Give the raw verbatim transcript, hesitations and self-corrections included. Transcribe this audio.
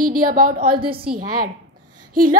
About all this he had. He